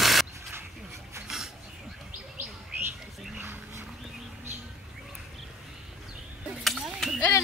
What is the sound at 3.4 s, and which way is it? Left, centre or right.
Dog, right.